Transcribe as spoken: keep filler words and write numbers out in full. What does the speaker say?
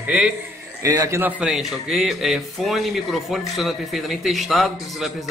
Ok? É, aqui na frente, ok? É, fone, microfone funcionando perfeitamente, testado, que você vai precisar.